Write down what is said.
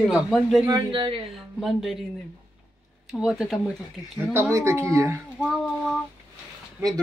Мандарины. Мандарины. Вот это мы тут такие. Это мы такие. Ла-ла-ла. Мы.